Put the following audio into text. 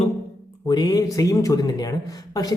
ഒരേ സെയിം ചോദ്യം തന്നെയാണ്. പക്ഷേ.